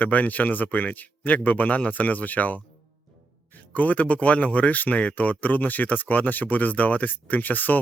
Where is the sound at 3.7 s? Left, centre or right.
Left.